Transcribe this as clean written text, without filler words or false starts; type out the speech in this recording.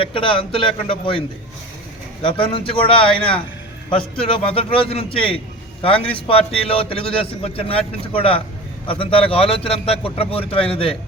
ఎక్కడ అంతు లేకుండా పోయింది. గతం నుంచి కూడా ఆయన మొదటి రోజు నుంచి కాంగ్రెస్ పార్టీలో తెలుగుదేశంకి వచ్చిన నాటి నుంచి కూడా అతని తాలూకు ఆలోచన అంతా కుట్రపూరితమైనదే.